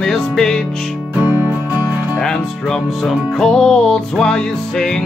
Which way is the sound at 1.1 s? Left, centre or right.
Right.